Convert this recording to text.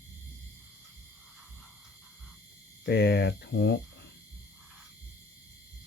86